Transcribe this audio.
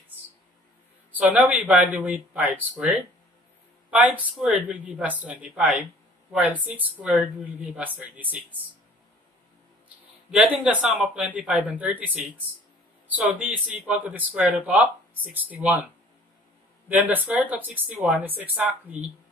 So now we evaluate 5 squared. 5 squared will give us 25, while 6 squared will give us 36. Getting the sum of 25 and 36, so d is equal to the square root of 61. Then the square root of 61 is exactly